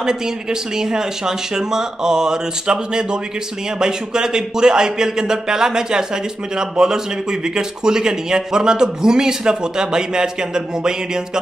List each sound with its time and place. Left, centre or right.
0.0 s speech: right